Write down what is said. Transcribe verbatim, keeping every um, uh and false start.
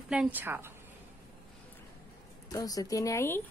Planchado. Entonces tiene ahí.